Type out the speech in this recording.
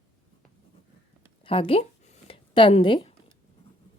ಹಾಗೆ ತಂದೆ.